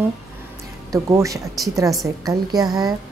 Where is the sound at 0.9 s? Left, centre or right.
Centre.